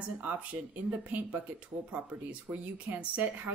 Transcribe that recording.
An option in the paint bucket tool properties where you can set how